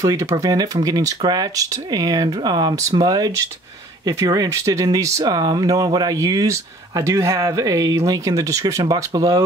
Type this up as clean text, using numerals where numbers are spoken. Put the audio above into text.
To prevent it from getting scratched and smudged. If you're interested in these, knowing what I use, I do have a link in the description box below.